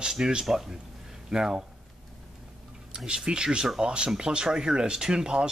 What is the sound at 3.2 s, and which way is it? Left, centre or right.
Speech, centre.